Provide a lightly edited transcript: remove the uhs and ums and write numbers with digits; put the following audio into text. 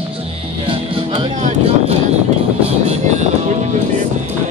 Yeah.